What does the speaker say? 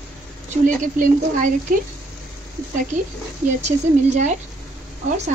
चूल्हे के फ्लेम को हाई रखें ताकि ये अच्छे से मिल जाए और।